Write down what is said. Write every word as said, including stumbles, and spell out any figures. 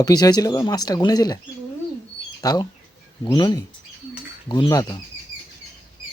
Piece হয়েছিল গো মাছটা, গুনেছিলে? তাও গুনোনি? গুনবা তো।